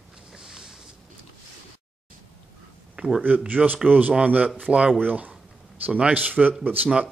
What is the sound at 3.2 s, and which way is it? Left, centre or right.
Speech, right.